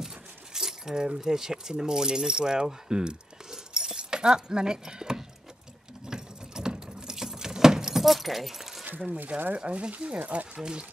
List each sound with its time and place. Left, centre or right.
0.0 s speech: centre
6.0 s keys jangling: centre
8.0 s speech: centre
9.5 s speech: right